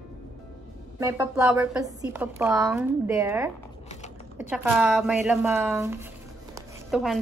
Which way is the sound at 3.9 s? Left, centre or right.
Centre.